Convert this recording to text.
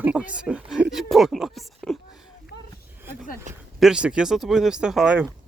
Погнався. І погнався. Персик, я за тобою не встигаю.